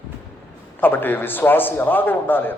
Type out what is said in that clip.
కాబట్టి విశ్వాసి ఎలాగ ఉండాలి?